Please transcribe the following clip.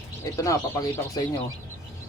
Ito na, papakita ko sa inyo.